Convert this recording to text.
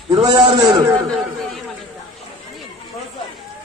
26,000.